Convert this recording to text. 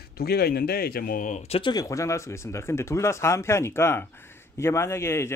두 개가 있는데 이제 뭐 저쪽에 고장 날 수가 있습니다. 근데 둘 다 4A니까 이게 만약에 이제